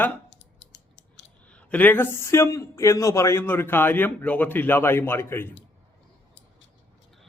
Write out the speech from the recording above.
രഹസ്യം എന്ന് പറയുന്ന ഒരു കാര്യം ലോകത്തിൽ ഇല്ലാതായി മാറിക്കഴിഞ്ഞു.